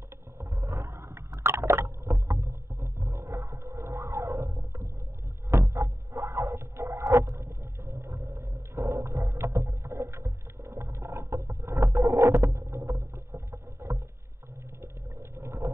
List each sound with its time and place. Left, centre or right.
0.4 s wild animals: right
1.3 s rowboat: right
5.5 s a sound: right
15.3 s boat: right